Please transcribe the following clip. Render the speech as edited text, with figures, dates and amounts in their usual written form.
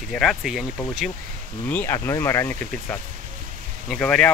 Федерации я не получил ни одной моральной компенсации. Не говоря